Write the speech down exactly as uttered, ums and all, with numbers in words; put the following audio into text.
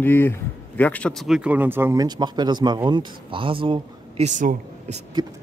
Die Werkstatt zurückholen und sagen, Mensch, mach mir das mal rund. War so, ist so. Es gibt